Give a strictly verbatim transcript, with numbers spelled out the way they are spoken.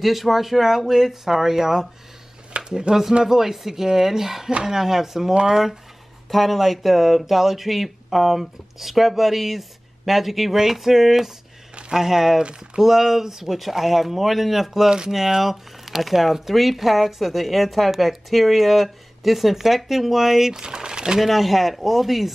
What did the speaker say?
Dishwasher out with. Sorry, y'all. Here goes my voice again. And I have some more kind of like the Dollar Tree um, Scrub Buddies magic erasers. I have gloves, which I have more than enough gloves now. I found three packs of the antibacterial disinfectant wipes. And then I had all these